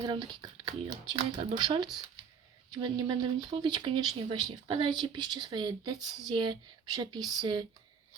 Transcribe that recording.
Nagram taki krótki odcinek albo shorts, gdzie nie będę nic mówić. Koniecznie właśnie wpadajcie, piszcie swoje decyzje, przepisy.